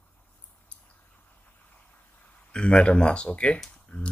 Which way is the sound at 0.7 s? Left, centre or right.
Left.